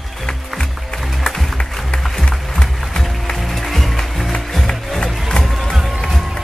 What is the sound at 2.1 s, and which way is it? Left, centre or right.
Music, centre.